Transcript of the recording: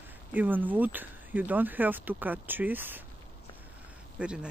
Even wood, you don't have to cut trees. Very nice.